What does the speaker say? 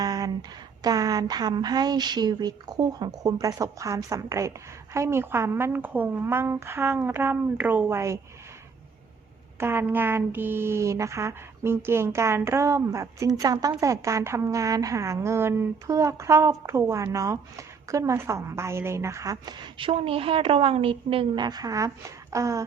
าน การทำให้ชีวิตคู่ของคุณประสบความสำเร็จ ให้มีความมั่นคง มั่งคั่ง ร่ำรวย การงานดีนะคะ มีเกณฑ์การเริ่มแบบจริงจังตั้งใจการทำงานหาเงินเพื่อครอบครัวเนาะ ขึ้นมา2ใบเลยนะคะ ช่วงนี้ให้ระวังนิดนึงนะคะ